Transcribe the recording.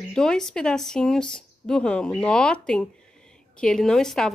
Dois pedacinhos do ramo. Notem que ele não estava